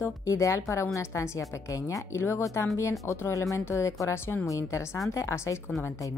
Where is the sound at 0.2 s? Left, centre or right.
Left.